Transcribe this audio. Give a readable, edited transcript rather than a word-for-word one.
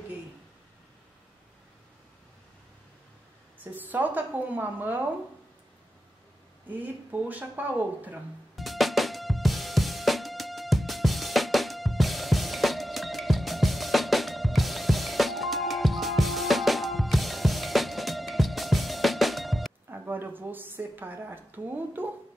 Você solta com uma mão e puxa com a outra. Agora eu vou separar tudo.